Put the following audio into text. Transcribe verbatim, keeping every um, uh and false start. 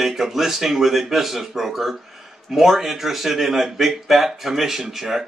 Of listing with a business broker, more interested in a big fat commission check.